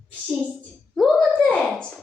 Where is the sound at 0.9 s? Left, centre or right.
Centre.